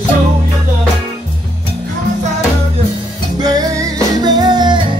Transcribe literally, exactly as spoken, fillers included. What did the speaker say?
Show your love. 'Cause I love you, baby.